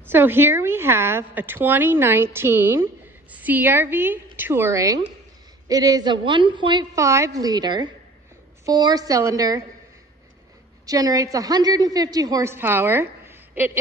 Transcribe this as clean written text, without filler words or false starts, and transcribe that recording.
So here we have a 2019 CR-V Touring. It is a 1.5 liter, 4-cylinder, generates 150 horsepower. It